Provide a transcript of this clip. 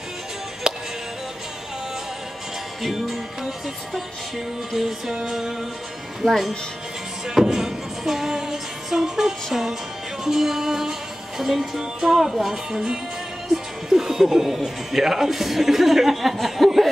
You got just what you deserve. Lunch. There's so much of love come into flower blossom. Oh, yeah?